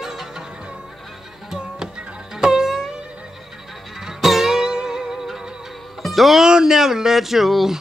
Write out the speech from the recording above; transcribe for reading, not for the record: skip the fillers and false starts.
Don't never let your